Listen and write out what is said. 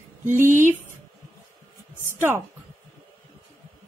Leaf stalk.